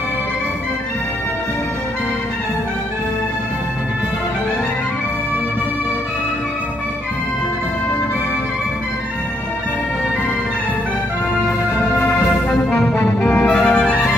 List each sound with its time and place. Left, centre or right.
12.1 s music: centre
13.0 s music: left
13.5 s music: centre